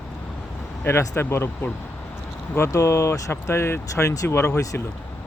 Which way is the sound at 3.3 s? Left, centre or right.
Left.